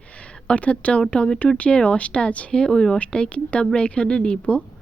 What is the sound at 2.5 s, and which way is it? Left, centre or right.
Speech, centre.